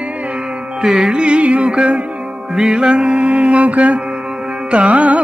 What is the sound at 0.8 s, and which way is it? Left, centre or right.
Carnatic music, right.